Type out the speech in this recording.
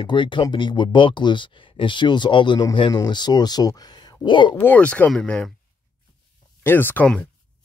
A great company with bucklers and shields, all of them handling swords. So war is coming, man. It is coming.